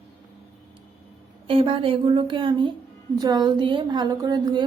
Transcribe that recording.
এবার এগুলোকে আমি জল দিয়ে ভালো করে ধুয়ে।